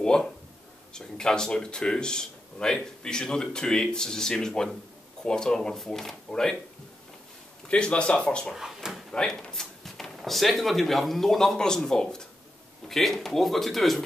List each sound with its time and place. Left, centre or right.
0.0 s a sound: centre
0.9 s a man's voice: centre
7.6 s a man's voice: centre
8.5 s speech: centre
9.1 s speech: centre